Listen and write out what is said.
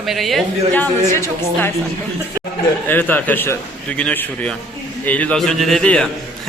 Kamerayı yalnızca çok istersen. Evet arkadaşlar, bir güneş vuruyor. Eylül az önce dedi ya.